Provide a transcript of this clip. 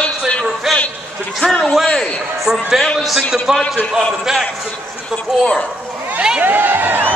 Legislator repent to turn away from balancing the budget on the backs of the poor.